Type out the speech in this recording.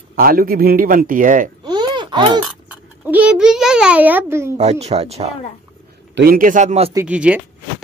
आलू की भिंडी बनती है। हाँ। ये भी। अच्छा अच्छा, तो इनके साथ मस्ती कीजिए।